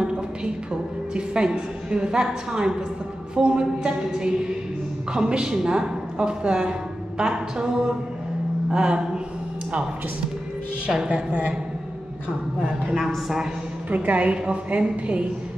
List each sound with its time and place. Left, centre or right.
1.1 s a woman's voice: right
11.1 s speech: right
12.5 s speech: right
13.8 s a woman's voice: right